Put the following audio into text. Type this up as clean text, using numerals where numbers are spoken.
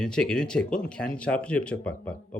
Elini çek, elini çek oğlum. Kendi çarpıcı yapacak bak bak. Bak.